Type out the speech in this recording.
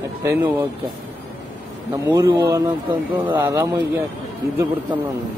Train ಹೋಗಕ್ಕೆ. ನಮ್ಮ ಊರಿಗೆ ಹೋಗೋಣ ಅಂತಂತಂದ್ರೆ ಆರಾಮಾಗಿ ಇದ್ದು ಬಿಡ್ತಾನೆ ನಾನು.